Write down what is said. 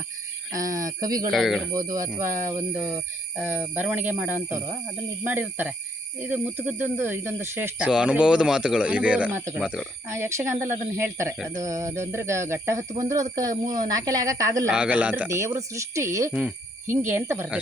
ಕವಿಗಳಾಗಿರ್ಬೋದು ಅಥವಾ ಒಂದು ಬರವಣಿಗೆ ಮಾಡೋ ಅಂಥವ್ರು ಅದನ್ನ ಇದು ಮಾಡಿರ್ತಾರೆ. ಇದು ಮುತ್ತುಗದ್ದೊಂದು ಇದೊಂದು ಶ್ರೇಷ್ಠ. ಸೊ ಅನುಭವದ ಮಾತುಗಳು ಹಿರಿಯರ ಮಾತುಗಳು. ಮಾತುಗಳು. ಯಕ್ಷಗಾನದಲ್ಲಿ ಅದನ್ನ ಹೇಳ್ತಾರೆ. ಅದು ಅಂದ್ರೆ ಘಟ್ಟ ಹತ್ತು ಬಂದ್ರು ಅದಕ್ಕೆ ನಾಲ್ಕೆಲೆ ಆಗಕ್ ಆಗಲ್ಲ. ಆಗಲ್ಲ ಅಂತ. ಅಂದ್ರೆ ದೇವ್ರ ಸೃಷ್ಟಿ ಹಿಂಗೆ ಅಂತ ಬರ್ದಿರ್ತಾರೆ.